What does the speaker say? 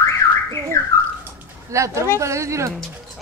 La trompa le digo.